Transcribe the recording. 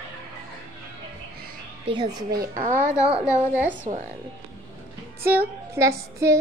Because we all don't know this one. 2 plus 2.